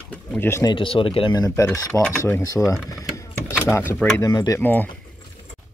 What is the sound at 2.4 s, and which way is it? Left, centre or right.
Speech, left.